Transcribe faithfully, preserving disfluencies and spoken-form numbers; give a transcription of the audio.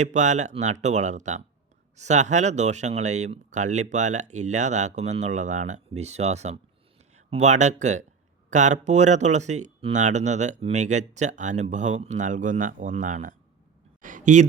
കള്ളിപ്പാല നട്ടുവളർത്താം. സകല ദോഷങ്ങളെയും കള്ളിപ്പാല ഇല്ലാതാക്കുമെന്നുള്ളതാണ് വിശ്വാസം. വടക്ക് കർപ്പൂര തുളസി നടുന്നത് മികച്ച അനുഭവം നൽകുന്ന ഒന്നാണ്.